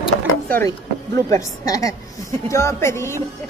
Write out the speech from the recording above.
Sorry, bloopers. Yo pedí.